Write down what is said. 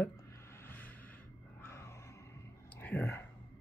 Here.